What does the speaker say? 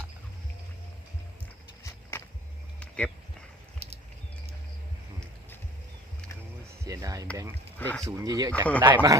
เก็บ โอ้ยเสียดายแบงค์เลขศูนย์เยอะๆอยากได้มาก